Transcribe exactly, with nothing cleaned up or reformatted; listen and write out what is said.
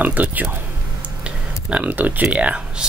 enam tujuh. enam tujuh ya.